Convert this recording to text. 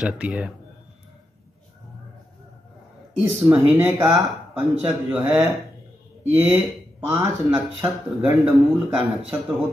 रहती है। इस महीने का पंचक जो है ये 5 नक्षत्र गंडमूल का नक्षत्र होता।